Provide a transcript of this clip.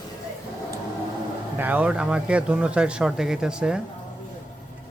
Diode আমাকে দোনো side short দেখাইতেছে।